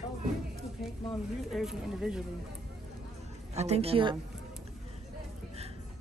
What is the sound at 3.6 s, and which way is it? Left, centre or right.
Speech, centre.